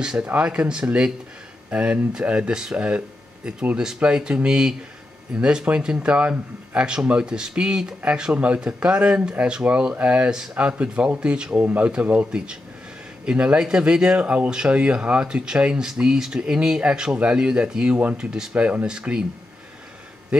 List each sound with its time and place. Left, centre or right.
0.2 s speech: centre
11.5 s speech: right; by 18.5 s centre
18.5 s speech: right
18.9 s speech: centre